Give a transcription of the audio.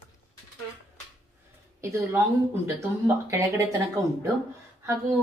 ಇದು ಲಾಂಗ್ ಉಂಟು, ತುಂಬ ಕೆಳಗಡೆ ತನಕ ಉಂಟು. ಹಾಗೂ.